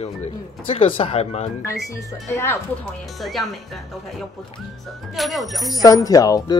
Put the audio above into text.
用这个，这个是还蛮吸水，而且它有不同颜色，这样每个人都可以用不同颜色。669 三条。